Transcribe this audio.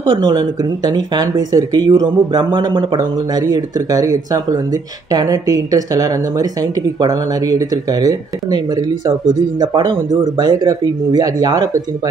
Christopher நோலனுக்குன்னு தனி fan base இருக்குது. இவர் ரொம்ப பிரம்மாண்டமான படங்கள் நிறைய எடுத்திருக்காரு. எக்ஸாம்பிள் வந்து டெனட், இன்டர்ஸ்டெல்லார் அந்த மாதிரி சயின்டிஃபிக் படம்லாம் நிறைய எடுத்திருக்காரு. ரிலீஸ் ஆக போகுது. இந்த படம் வந்து ஒரு பயோகிராஃபி மூவி. அது யாரை பற்றினு.